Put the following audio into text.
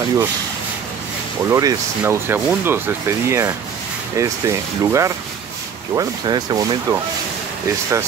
Varios olores nauseabundos despedía este lugar, que bueno, pues en este momento está.